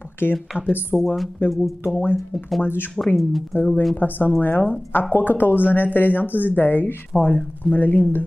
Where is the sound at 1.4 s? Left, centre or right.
Left.